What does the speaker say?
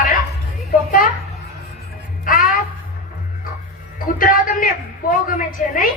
પપ્પા, આ કૂતરા તમને બહુ ગમે છે, નહીં?